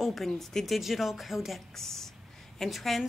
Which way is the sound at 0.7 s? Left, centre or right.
Centre.